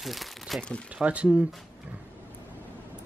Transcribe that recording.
Attack on Titan.